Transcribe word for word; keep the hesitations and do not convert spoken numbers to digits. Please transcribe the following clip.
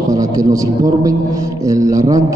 Para que nos informen el arranque.